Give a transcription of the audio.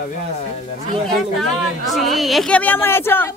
Sí, es que habíamos hecho.